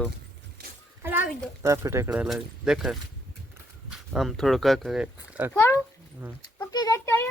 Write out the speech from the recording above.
હાલો, આવી દો. તા ફટાકડા લાવી દેખાય આમ થોડો કાકા. થોડું. પકી જાય.